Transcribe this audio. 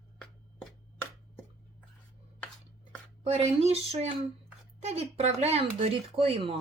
Перемішуємо та відправляємо до рідкої маси.